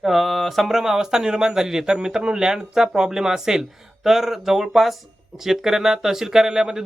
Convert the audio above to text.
संभ्रम अवस्था निर्माण झालेली आहे. तर मित्रांनो, लँडचा प्रॉब्लेम असेल तर जवळपास शेतकऱ्यांना तहसील कार्यालयामध्ये.